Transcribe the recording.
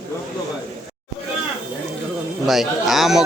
ભાઈ આ.